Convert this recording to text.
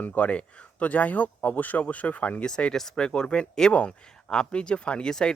করে। তো যাই হোক, অবশ্যই অবশ্যই ফাঙ্গিসাইড স্প্রে করবেন এবং আপনি যে ফাঙ্গিসাইড